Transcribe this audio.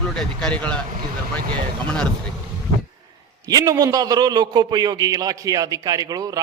ಅಧಿಕಾರಿಗಳ ಇದರ ಬಗ್ಗೆ ಗಮನ ಹರಿಸ್ರಿ. ಇನ್ನು ಮುಂದಾದರೂ ಲೋಕೋಪಯೋಗಿ ಇಲಾಖೆಯ ಅಧಿಕಾರಿಗಳು.